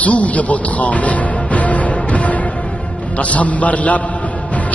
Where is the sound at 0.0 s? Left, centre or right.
Left.